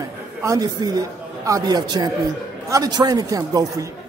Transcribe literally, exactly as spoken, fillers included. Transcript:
Undefeated I B F champion. How did training camp go for you?